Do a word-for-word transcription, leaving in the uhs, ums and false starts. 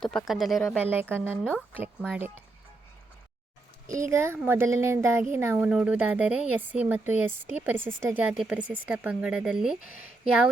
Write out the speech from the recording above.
ಪಕ್ಕದಲ್ಲಿರುವ ಬೆಲ್ಲೈಕನ್ನನ್ನು ಕ್ಲಿಕ್ ಮಾಡಿ. ಈಗ ಮೊದಲನೇದಾಗಿ ನಾವು ನೋಡುವುದಾದರೆ, ಎಸ್ ಸಿ ಮತ್ತು ಎಸ್ ಟಿ, ಪರಿಶಿಷ್ಟ ಜಾತಿ, ಪರಿಶಿಷ್ಟ ಪಂಗಡದಲ್ಲಿ ಯಾವ.